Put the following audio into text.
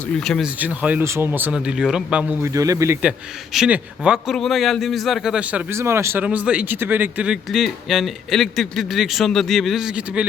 Ülkemiz için hayırlısı olmasını diliyorum ben bu video ile birlikte. Şimdi VAG grubuna geldiğimizde arkadaşlar, bizim araçlarımızda iki tip elektrikli, yani elektrikli direksiyonda diyebiliriz. İki tip.